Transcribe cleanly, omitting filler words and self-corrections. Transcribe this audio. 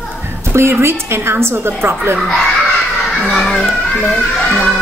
Please read and answer the problem. 9 left.